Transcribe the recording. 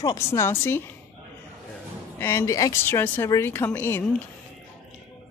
Props now, see? And the extras have already come in.